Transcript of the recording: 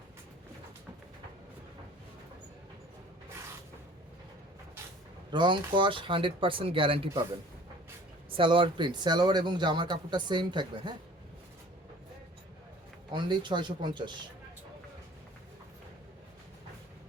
রং কস 100% guarantee পাবেন। Salwar print, salwar এবং জামার কাপড়টা সেম থাকবে। হ্যাঁ, অনলি 650।